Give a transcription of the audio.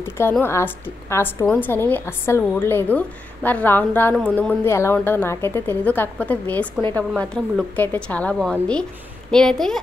ఉతికాను, ఆ స్టోన్స్ అనేవి అస్సలు ఊడలేదు. మరి రాను రాను ముందు ముందు ఎలా ఉంటుందో నాకైతే తెలీదు. కాకపోతే వేసుకునేటప్పుడు మాత్రం లుక్ అయితే చాలా బాగుంది. నేనైతే